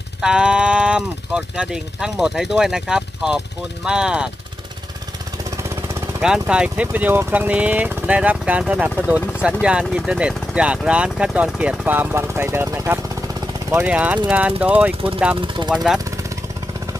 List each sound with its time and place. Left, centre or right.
0.2 s speech: centre
5.6 s speech: centre
15.4 s speech: centre
15.7 s speech: centre